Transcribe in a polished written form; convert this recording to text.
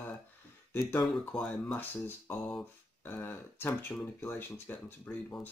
They don't require masses of temperature manipulation to get them to breed once